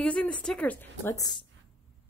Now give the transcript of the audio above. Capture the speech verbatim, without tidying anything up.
Using the stickers. Let's